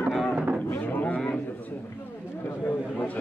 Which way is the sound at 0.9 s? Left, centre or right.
Left.